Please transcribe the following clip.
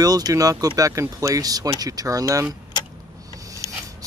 Wheels do not go back in place once you turn them.